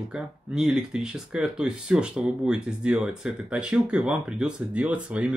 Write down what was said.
Не электрическая, то есть все, что вы будете сделать с этой точилкой, вам придется делать своими